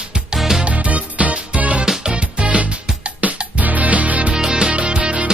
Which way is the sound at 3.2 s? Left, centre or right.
Right.